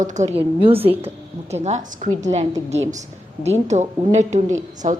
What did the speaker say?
Korean music, ముఖ్యంగా squid లాంటి games. దీంతో ఉన్నట్టుండి సౌత్